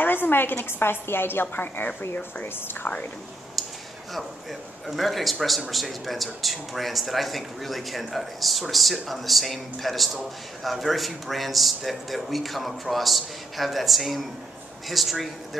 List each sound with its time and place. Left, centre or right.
0.0 s a woman's voice: left
3.6 s a sound: centre
4.1 s speech: centre